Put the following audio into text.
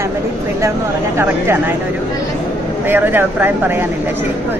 Family thriller എന്ന് പറഞ്ഞാൽ കറക്റ്റാണ്. അതിനൊരു വേറൊരു അഭിപ്രായം പറയാനില്ല. ശരിക്കും.